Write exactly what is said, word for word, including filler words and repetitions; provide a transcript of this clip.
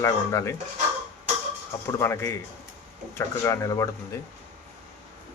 ఉండాలి, అప్పుడు మనకి చక్కగా నిలబడుతుంది.